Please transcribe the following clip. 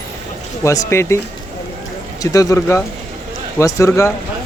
Hosapete, Chitradurga, Hosadurga.